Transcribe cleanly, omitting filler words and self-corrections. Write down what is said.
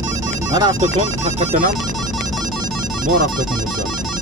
Mana avtokon haqiqatdan ham bor avtokon, do'stlar.